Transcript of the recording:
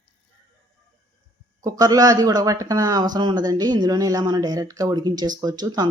కుక్కర్లో అది ఉడకబెట్టకన అవసరం ఉండదండి. ఇందులోనే ఇలా మనం డైరెక్ట్గా ఉడికించేసుకోవచ్చు.